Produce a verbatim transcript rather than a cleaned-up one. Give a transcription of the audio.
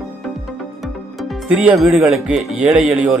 சிறிய வீடுகளுக்கு ஏழை எளியோர்.